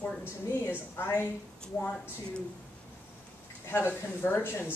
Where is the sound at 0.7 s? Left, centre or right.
Left.